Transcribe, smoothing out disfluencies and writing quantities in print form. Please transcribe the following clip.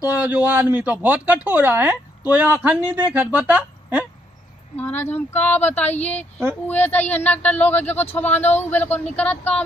तो जो आदमी तो बहुत कठोरा है, तो आँखन नहीं देखत, बता, हैं? महाराज, हम का बताइए, वो ऐसा ही है, नकटा लोग के को छुपा दो, वो बिल्कुल नहीं करत काम।